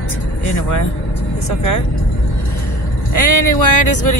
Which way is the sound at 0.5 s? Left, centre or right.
Left.